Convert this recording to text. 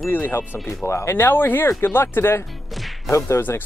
Really help some people out. And now we're here. Good luck today. I hope there was an